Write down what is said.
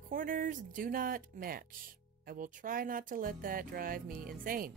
Corners do not match. I will try not to let that drive me insane.